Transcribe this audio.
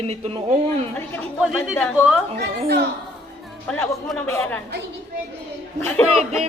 Nito noon. Halika dito, banda. Ko? Oo. Wala, wag mo nang bayaran. Ay, hindi pwede. Pwede.